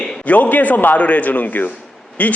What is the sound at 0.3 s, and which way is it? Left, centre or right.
A man's voice, left.